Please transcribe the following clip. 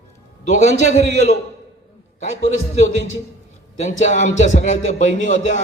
दोघांच्या घरी गेलो, काय परिस्थिती होती त्यांची, त्यांच्या आमच्या सगळ्या त्या बहिणी होत्या.